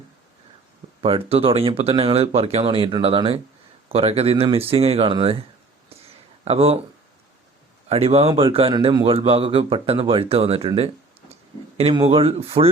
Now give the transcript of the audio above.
പഴുത്ത് തുടങ്ങിയപ്പോൾ തന്നെ ഞങ്ങൾ പറിക്കാൻ തുടങ്ങിയിട്ടുണ്ട്. അതാണ് കുറേയൊക്കെ ഇതിൽ നിന്ന് മിസ്സിങ് ആയി കാണുന്നത്. അപ്പോൾ അടിഭാഗം പഴുക്കാനുണ്ട്, മുകൾ ഭാഗമൊക്കെ പെട്ടെന്ന് പഴുത്ത് വന്നിട്ടുണ്ട്. ഇനി മുകൾ ഫുൾ.